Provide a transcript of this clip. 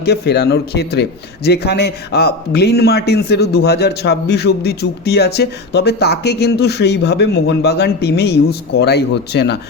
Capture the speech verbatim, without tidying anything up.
ফেরানোর ক্ষেত্রে, যেখানে গ্লেন মার্টিন্সেরও দু হাজার ছাব্বিশ অবধি চুক্তি আছে, তবে তাকে কিন্তু সেইভাবে মোহনবাগান টিমে ইউজ করাই হচ্ছে না।